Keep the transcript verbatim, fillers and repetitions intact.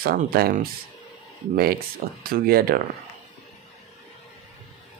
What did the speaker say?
Sometimes mixed together.